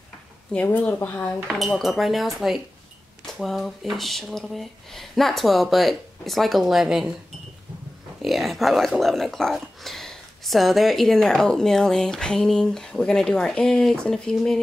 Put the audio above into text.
Yeah, we're a little behind. We kind of woke up right now. It's like 12-ish a little bit. Not 12, but it's like 11. Yeah, probably like 11 o'clock. So they're eating their oatmeal and painting. We're going to do our eggs in a few minutes.